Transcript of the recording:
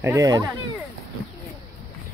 I did.